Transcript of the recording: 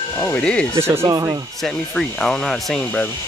Oh, it is. This your song, huh? Set Me Free. I don't know how to sing, brother.